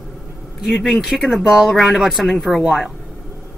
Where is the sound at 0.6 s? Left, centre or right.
Centre.